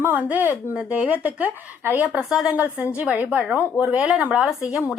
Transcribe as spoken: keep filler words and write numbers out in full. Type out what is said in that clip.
வந்து தெய்வத்துக்கு நிறைய பிரசாதங்கள் செஞ்சு வழிபடுறோம். ஒருவேளை நம்மளால செய்ய முடியும்.